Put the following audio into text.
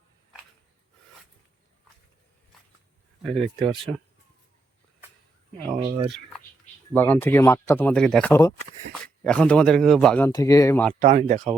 এই দেখতে পাচ্ছ। আর বাগান থেকে মাঠটা তোমাদেরকে দেখাবো। এখন তোমাদেরকে বাগান থেকে মাঠটা আমি দেখাবো।